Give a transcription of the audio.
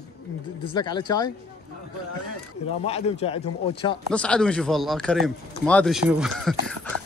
ندز لك على شاي؟ إذا ما عندهم شاي عندهم اوتشا. نصعد ونشوف. والله كريم ما أدري شنو.